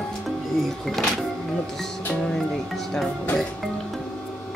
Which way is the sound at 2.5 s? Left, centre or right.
Centre.